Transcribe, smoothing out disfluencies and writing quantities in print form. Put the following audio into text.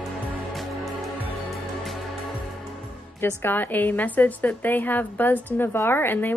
Just got a message that they have buzzed Navarr and they